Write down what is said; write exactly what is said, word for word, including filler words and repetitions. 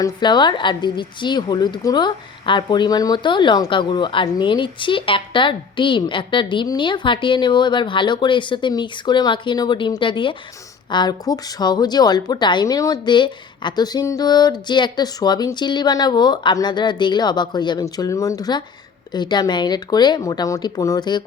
Cornflour আর দিয়ে দিচ্ছি হলুদ গুঁড়ো আর পরিমাণ মতো লঙ্কা গুঁড়ো। আর নিয়ে নিচ্ছি একটা ডিম, একটা ডিম নিয়ে ফাটিয়ে নেব। এবার ভালো করে এর সাথে মিক্স করে মাখিয়ে নেবো ডিমটা দিয়ে। আর খুব সহজে অল্প টাইমের মধ্যে এত সুন্দর যে একটা সোয়াবিন চিল্লি বানাবো, আপনারা দেখলে অবাক হয়ে যাবেন। চলুন বন্ধুরা, এটা ম্যারিনেট করে মোটামুটি পনেরো থেকে